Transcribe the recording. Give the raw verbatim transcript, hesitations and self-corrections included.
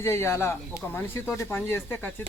చేయాలా? ఒక మనిషితోటి పని చేస్తే ఖచ్చితంగా.